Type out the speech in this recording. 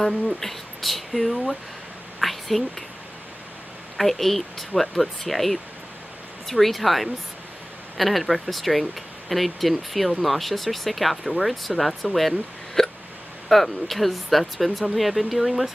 Two, I think I ate, what, let's see, I ate 3 times and I had a breakfast drink and I didn't feel nauseous or sick afterwards, so that's a win. Because that's been something I've been dealing with.